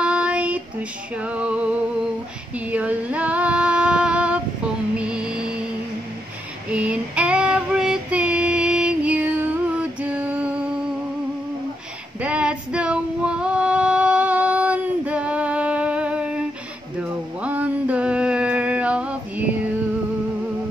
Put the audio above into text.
To show your love for me in everything you do. That's the wonder of you.